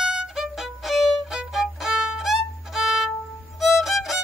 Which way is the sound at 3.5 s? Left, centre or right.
Centre.